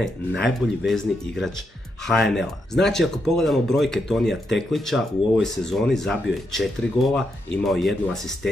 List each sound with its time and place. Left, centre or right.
0.4 s speech: centre